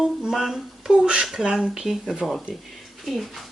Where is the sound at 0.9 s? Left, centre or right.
Right.